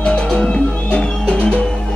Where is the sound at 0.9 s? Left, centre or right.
Left.